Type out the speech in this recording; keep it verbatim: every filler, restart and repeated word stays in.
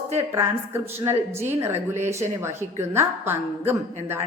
Transcriptional gene റെഗുലേഷന് വഹിക്കുന്ന പങ്കും എന്താണ്?